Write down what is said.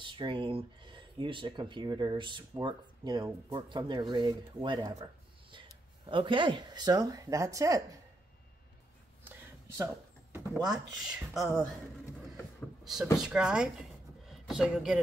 Stream, use their computers, work, you know, work from their rig, whatever. Okay, so that's it. So watch, subscribe, so you'll get a